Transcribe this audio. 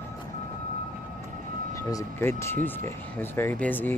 It was a good Tuesday. It was very busy.